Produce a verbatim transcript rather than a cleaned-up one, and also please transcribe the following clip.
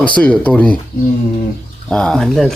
ซื้อตัวนี้ อืม อ่า มันเลย